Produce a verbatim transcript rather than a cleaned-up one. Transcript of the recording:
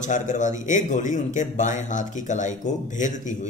बौछार करवा दी। एक गोली उनके बाएं हाथ की कलाई को भेदती हुई।